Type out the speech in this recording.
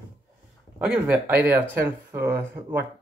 I give it about 8 out of 10 for, like,